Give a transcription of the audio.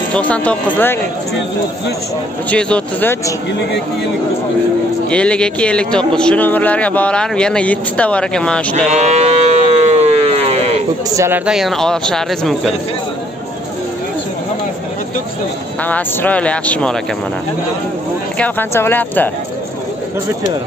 99lik 333 52 59. Shu nomerlarga bog'lanib yana 7 ta bor ekan mana shular. Ho'kizchalardan yana olishlaringiz mumkin. Hammasi chiroyli, yaxshi mol ekan mana. Aka, qancha bo'lyapti? 43,5.